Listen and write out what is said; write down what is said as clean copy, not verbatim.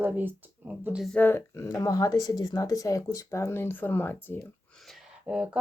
Буде намагатися дізнатися якусь певну інформацію.